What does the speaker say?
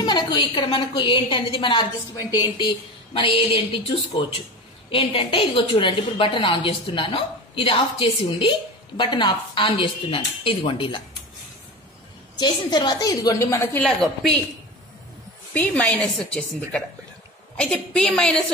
మనకు ఇక్కడ మనకు ఏంటనేది మన అడ్జస్ట్మెంట్ ఏంటి, మన ఏదేంటి చూసుకోవచ్చు. ఏంటంటే ఇదిగో చూడండి, ఇప్పుడు బటన్ ఆన్ చేస్తున్నాను, ఇది ఆఫ్ చేసి ఉండి button of on చేస్తున్నాను. ఇదిగోండి ఇలా చేసిన తర్వాత ఇదిగోండి మనకి ఇలాగ పి మైనస్ వచ్చేసింది ఇక్కడ. అయితే పి మైనస్.